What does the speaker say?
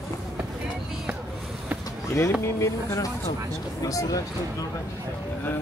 İnelim mi inmeyelim mi kararsız kaldık ya. Aslında.